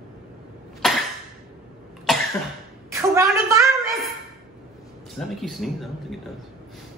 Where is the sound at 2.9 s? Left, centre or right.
Centre.